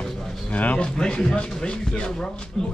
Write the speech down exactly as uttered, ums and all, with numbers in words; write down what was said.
You know?